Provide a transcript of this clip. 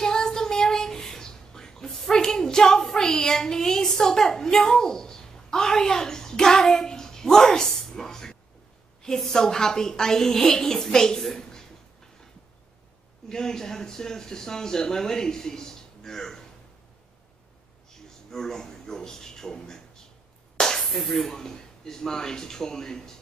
Chance to marry freaking Joffrey and he's so bad. No! Arya got it worse. He's so happy. I hate his face. I'm going to have it served to Sansa at my wedding feast. No. She is no longer yours to torment. Everyone is mine to torment.